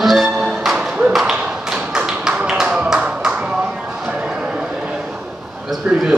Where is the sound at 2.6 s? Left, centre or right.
Centre.